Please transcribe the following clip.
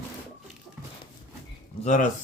Зараз.